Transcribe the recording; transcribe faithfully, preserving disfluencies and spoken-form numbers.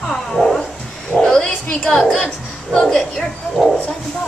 Aww. At least we got a good look at your inside the box.